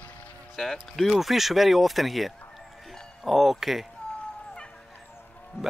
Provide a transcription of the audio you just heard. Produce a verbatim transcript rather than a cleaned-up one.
Sir? Do you fish very often here? Okay.